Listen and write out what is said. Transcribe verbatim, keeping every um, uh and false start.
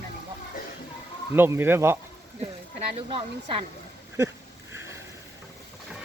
ล่มมีได้บ่ เลยขนาดลูกน้องยังสั่น.